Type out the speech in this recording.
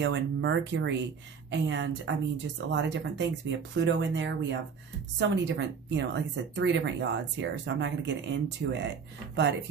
And Mercury, and I mean, just a lot of different things. We have Pluto in there. We have so many different, you know, like I said, 3 different yods here. So I'm not going to get into it, but if